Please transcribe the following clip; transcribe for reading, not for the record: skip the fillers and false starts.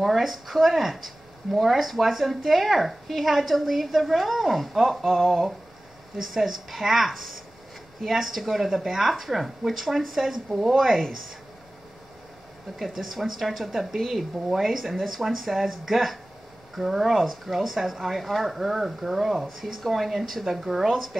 Morris couldn't. Morris wasn't there. He had to leave the room. Uh-oh. This says pass. He has to go to the bathroom. Which one says boys? Look at this one starts with a B, boys, and this one says G, girls. Girls has I-R, girls. He's going into the girls'